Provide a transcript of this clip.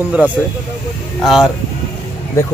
সুন্দর আছে। আর দেখো।